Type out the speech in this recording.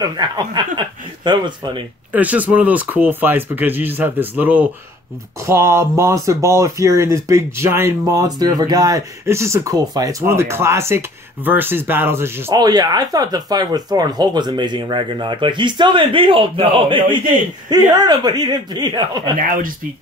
Him now. That was funny. It's just one of those cool fights because you just have this little claw monster ball of fury and this big giant monster of a guy. It's just a cool fight. It's one of the classic versus battles. It's just Oh yeah, I thought the fight with Thor and Hulk was amazing in Ragnarok. Like, he still didn't beat Hulk though. No, he didn't. He hurt him, but he didn't beat him. And that would just be.